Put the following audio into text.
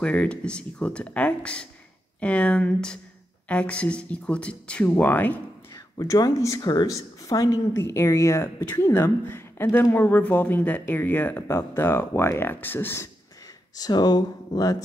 Squared is equal to x, and x is equal to 2y. We're drawing these curves, finding the area between them, and then we're revolving that area about the y-axis. So let's